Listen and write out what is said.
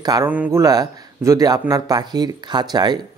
কারণগুলা যদি আপনার পাখির খাঁচায়